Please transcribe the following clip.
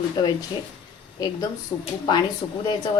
उलटवायची, एकदम पाणी सुकू द्यायचं.